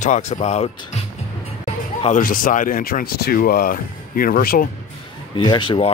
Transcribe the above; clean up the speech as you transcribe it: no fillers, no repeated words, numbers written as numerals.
Talks about how there's a side entrance to Universal. You actually walk.